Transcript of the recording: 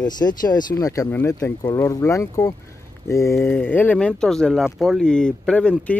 Desecha, es una camioneta en color blanco. Elementos de la poli preventiva.